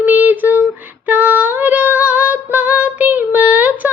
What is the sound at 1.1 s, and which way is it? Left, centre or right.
Female singing, right.